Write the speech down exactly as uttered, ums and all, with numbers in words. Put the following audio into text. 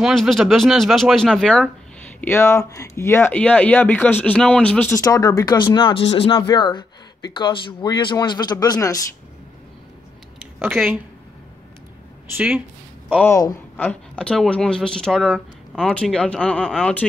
Orange Vista business. That's why it's not there. Yeah, yeah, yeah, yeah. Because it's not Orange Vista starter. Because not, it's, it's not there. Because we're using Orange Vista business. Okay. See? Oh, I I tell you it was Orange Vista starter. I don't think I, I, I don't think.